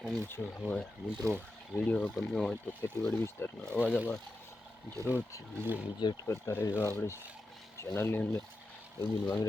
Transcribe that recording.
છો. હવે મિત્રો, વિડીયો ગમ્યો હોય તો ખેતીવાડી વિસ્તારના અવાજ આવા જરૂરથી વિડીયો વિઝિટ કરતા રહેજો આપણી ચેનલની અંદર.